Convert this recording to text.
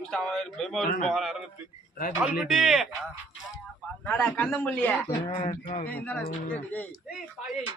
பயமா இருக்கும் இறங்குறது. நாடா கந்தமுள்ளிய.